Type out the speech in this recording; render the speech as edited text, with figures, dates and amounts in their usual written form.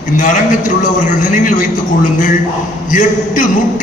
இந்த அரங்கத்தில் உள்ளவர்கள் நினைவில் வைத்துக் கொள்ளுங்கள், 8